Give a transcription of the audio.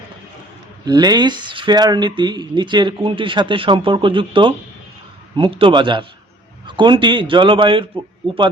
Lay's fair নীতি নিচের কোনটির সাথে সম্পর্কযুক্ত? মুক্তবাজার। কোনটি জলবায়ুর উপাদান?